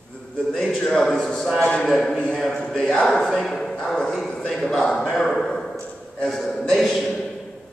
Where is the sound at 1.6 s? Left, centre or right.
Centre.